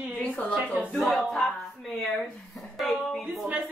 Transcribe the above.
Drink a lot of Do your pap smears. This message.